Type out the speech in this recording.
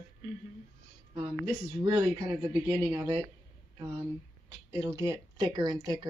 This is really kind of the beginning of it. It'll get thicker and thicker.